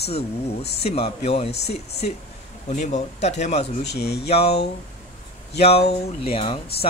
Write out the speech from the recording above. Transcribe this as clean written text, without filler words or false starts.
455စစ်မှာပြောရင်စစ်ဟိုနေ့ပေါ့တပ်ထဲမှာဆိုလို့ရှိရင်1 1 2 3။